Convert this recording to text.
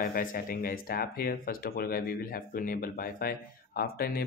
Wi-Fi setting guys, tap here. First of all guys, we will have to enable Wi-Fi. After enable